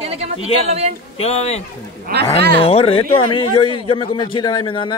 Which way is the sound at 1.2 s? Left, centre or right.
Left.